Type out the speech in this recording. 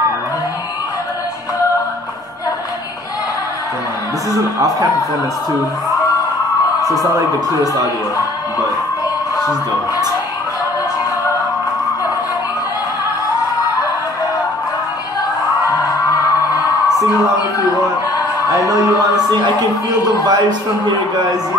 Damn, this is an off-cam performance too, so it's not like the clearest audio, but she's dope. Sing along if you want. I know you want to sing. I can feel the vibes from here, guys. You